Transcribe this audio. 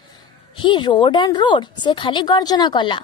He roared and roared. ସେ ଖାଲି ଗର୍ଜନ କଲା।